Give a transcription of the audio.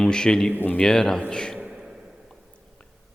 Musieli umierać.